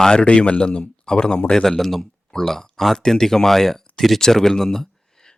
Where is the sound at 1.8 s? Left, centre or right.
Centre.